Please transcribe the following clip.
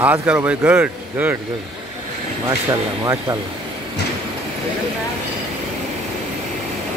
हाथ करो भाई, good good good, माशाल्लाह माशाल्लाह।